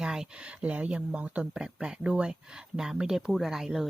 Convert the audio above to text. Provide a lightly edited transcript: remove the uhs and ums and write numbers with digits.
ง แล้วยังมองตนแปลกๆด้วย น้าไม่ได้พูดอะไรเลย